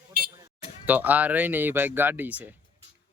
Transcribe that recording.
તો આ રહીને એ ભાઈ ગાડી છે.